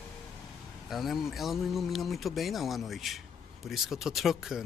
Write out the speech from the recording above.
Ela não ilumina muito bem não à noite. Por isso que eu tô trocando.